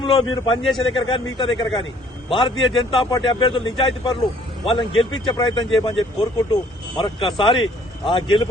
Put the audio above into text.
మీరు పనిచేసే దగ్గర కానీ మిగతా దగ్గర కానీ భారతీయ జనతా పార్టీ అభ్యర్థులు నిజాయితీ పరులు, వాళ్ళని గెలిపించే ప్రయత్నం చేయమని చెప్పి కోరుకుంటూ మరొక్కసారి ఆ గెలుపు.